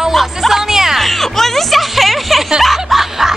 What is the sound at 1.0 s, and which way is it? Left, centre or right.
Speech, centre.